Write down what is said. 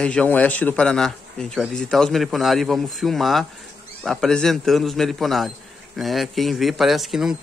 Região oeste do Paraná. A gente vai visitar os meliponários e vamos filmar apresentando os meliponários, né? Quem vê parece que não